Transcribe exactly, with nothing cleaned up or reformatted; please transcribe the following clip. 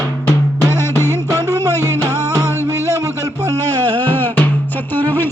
வியாதியின் கொடுமையினால் விளவுகள் பல, சத்துருவின்.